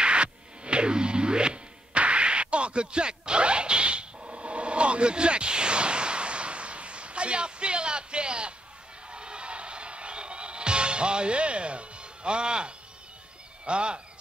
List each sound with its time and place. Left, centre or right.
0.0 s music: right
13.7 s bird: right